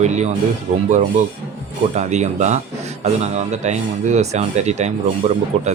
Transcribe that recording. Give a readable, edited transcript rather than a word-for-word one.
கோயில்லையும் வந்து ரொம்ப ரொம்ப கூட்டம் அதிகம்தான். அதுவும் நாங்கள் வந்த டைம் வந்து 7:30 டைம், ரொம்ப ரொம்ப கூட்டம்.